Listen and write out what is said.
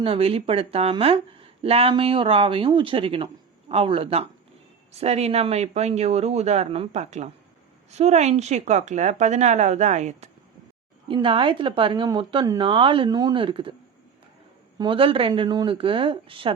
வெளிப்படுத்தாமல் லாமையும் ராவையும் உச்சரிக்கணும், அவ்வளோதான். சரி, நம்ம இப்போ இங்கே ஒரு உதாரணம் பார்க்கலாம். சூரா இன்ஷிகாக்கில் 14வது ஆயத். இந்த ஆயத்தில் பாருங்கள், மொத்தம் 4 நூன் இருக்குது. முதல் 2 நூனுக்கு.